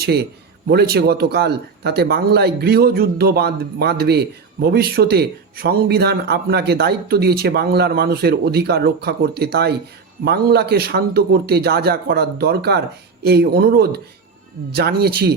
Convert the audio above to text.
বলেছে গতকাল, তাতে বাংলায় গৃহযুদ্ধ বাঁধবে ভবিষ্যতে। সংবিধান আপনাকে দায়িত্ব দিয়েছে বাংলার মানুষের অধিকার রক্ষা করতে, তাই বাংলাকে শান্ত করতে যা যা করার দরকার এই অনুরোধ জানিয়েছি।